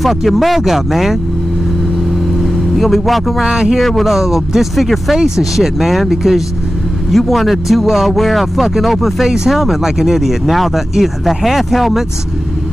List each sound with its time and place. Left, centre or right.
0.0 s speech: centre
2.4 s speech: centre
3.4 s speech: centre
4.0 s speech: centre
5.1 s speech: centre